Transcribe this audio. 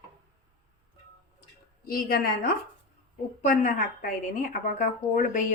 ಈಗ ನಾನು ಉಪ್ಪನ್ನು ಹಾಕ್ತಾಯಿದ್ದೀನಿ. ಆವಾಗ ಹೋಳು.